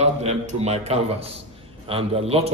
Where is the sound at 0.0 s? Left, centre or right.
Right.